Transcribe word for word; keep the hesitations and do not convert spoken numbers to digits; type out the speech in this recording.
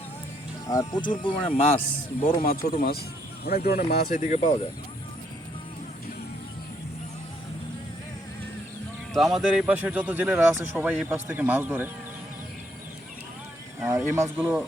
আর প্রচুর পরিমাণে মাছ, বড় মাছ, ছোট মাছ, অনেক ধরনের মাছ এদিকে পাওয়া যায়। তো আমাদের এই পাশের যত জেলেরা আছে সবাই এই পাশ থেকে মাছ ধরে। আর এই মাছগুলো।